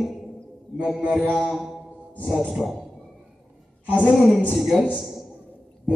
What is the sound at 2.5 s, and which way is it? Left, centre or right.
Speech, centre.